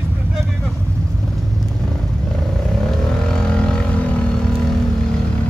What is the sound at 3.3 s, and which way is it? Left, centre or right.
Vehicle, centre.